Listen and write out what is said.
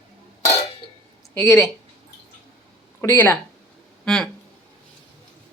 हे घे रे, कुठे गेला?